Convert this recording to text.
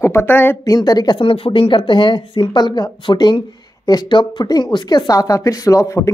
आपको पता है तीन तरीके से हम लोग फुटिंग करते हैं, simple footing, stop footing, उसके साथ साथ फिर स्लोप फुटिंग।